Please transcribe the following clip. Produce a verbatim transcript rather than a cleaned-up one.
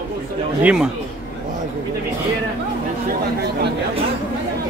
Lima.